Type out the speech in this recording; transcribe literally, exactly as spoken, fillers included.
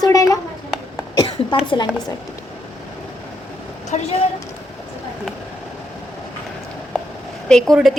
सोडायला पार्सल आणलीस वाटतं. खाली जेवायला. ते कोरडं.